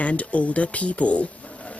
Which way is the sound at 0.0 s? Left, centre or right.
Left.